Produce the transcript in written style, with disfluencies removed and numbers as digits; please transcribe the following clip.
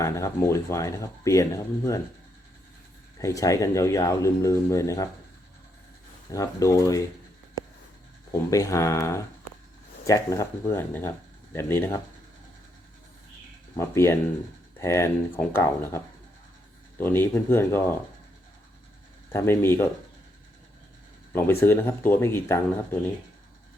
นะครับ modify นะครับ เปลี่ยนนะครับเพื่อนๆ ให้ใช้กันยาวๆ ลืมๆเลยนะครับ โดย ผมไปหา แจ็คนะครับเพื่อนๆนะครับ แบบนี้นะครับ มาเปลี่ยนแทนของเก่านะครับ ตัวนี้เพื่อนๆก็ ถ้าไม่มีก็ ลองไปซื้อนะครับ ตัวไม่กี่ตังค์นะครับ ตัวนี้